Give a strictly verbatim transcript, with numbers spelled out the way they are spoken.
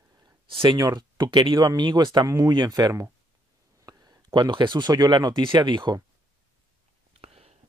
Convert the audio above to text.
Señor, tu querido amigo está muy enfermo. Cuando Jesús oyó la noticia, dijo: